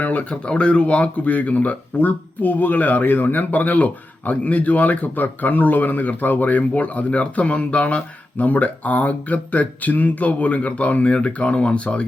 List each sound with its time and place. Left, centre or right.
0.0 s speech: left
8.4 s speech: left